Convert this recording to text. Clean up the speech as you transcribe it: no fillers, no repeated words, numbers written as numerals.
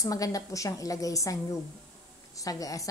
Maganda po siyang ilagay sa nyug. Sa